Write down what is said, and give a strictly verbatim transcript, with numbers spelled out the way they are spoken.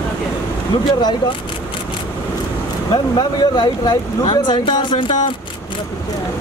Look your right, huh? Ma'am, ma'am, your right, right. Look your right. Centre centre.